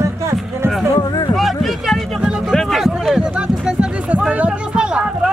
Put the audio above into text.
Aquí te ha dicho que no te Va a descansar, dice, hasta la.